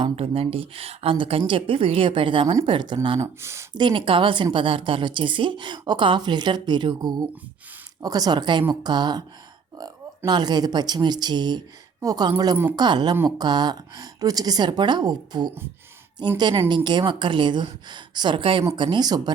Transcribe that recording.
ఉంటుందండి. అందుకని చెప్పి వీడియో పెడదామని పెడుతున్నాను. దీనికి కావాల్సిన పదార్థాలు వచ్చేసి ఒక హాఫ్ లీటర్ పెరుగు, ఒక సొరకాయ ముక్క, 4-5 పచ్చిమిర్చి, ఒక అంగుళం ముక్క అల్లం ముక్క, రుచికి సరిపడా ఉప్పు. ఇంతేనండి, ఇంకేం అక్కర్లేదు. సొరకాయ ముక్కని శుభ్రంగా.